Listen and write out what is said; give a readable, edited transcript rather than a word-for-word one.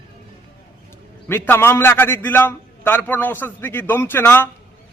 মিথ্যা মামলা একাধিক দিলাম, তারপর নওশাদ সিদ্দিকী দমছে না।